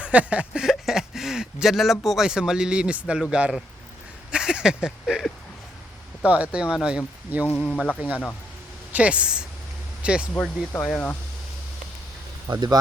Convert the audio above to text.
Diyan na lang po kayo sa malilinis na lugar. Ito yung ano, yung malaking ano, chessboard dito, ayan oh. O, di ba?